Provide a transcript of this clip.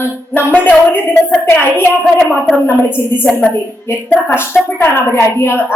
നമ്മുടെ ഒരു ദിവസത്തെ അരിയാഹാരം മാത്രം നമ്മൾ ചിന്തിച്ചാൽ മതി. എത്ര കഷ്ടപ്പെട്ടാണ് അവർ.